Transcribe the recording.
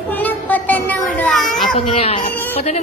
ഇപ്പൊ തന്നെ വിടുക. അപ്പൊ ഇങ്ങനെ അപ്പൊ തന്നെ.